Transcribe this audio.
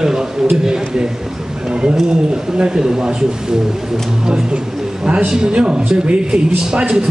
올해 근데 너무 끝날 때 너무 아쉬웠고 계속 하고 싶었는데. 아시면요, 저희 웨이브에 이루시 빠지고.